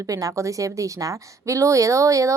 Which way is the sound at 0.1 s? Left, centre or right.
Right.